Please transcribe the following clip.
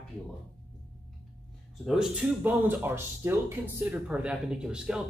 So those two bones are still considered part of the appendicular skeleton.